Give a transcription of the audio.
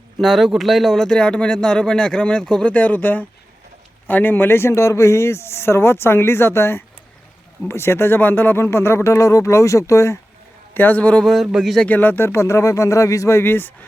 नारळ कुठलाही लावला तरी 8 महिन्यात नारळ पाणी, 11 महिन्यात खोबरं तयार होतं. आणि मलेशियन डॉर्फ ही सर्वात चांगली जात आहे. शेताच्या बांधाला आपण 15 फुटाला रोप लावू शकतो आहे. त्याचबरोबर बगीचा केला तर 15 बाय 15, 20 बाय 20.